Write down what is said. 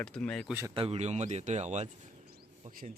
तुम्ही ऐकू शकता, व्हिडिओमध्ये येतोय आवाज पक्ष्यांचा.